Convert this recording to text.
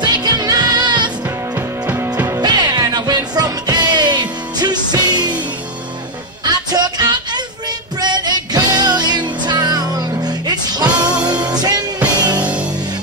Take a knife, and I went from A to Z. I took out every pretty girl in town. It's haunting me.